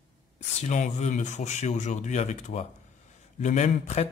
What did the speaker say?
Si l'on veut me faucher aujourd'hui avec toi. Le même prêtre.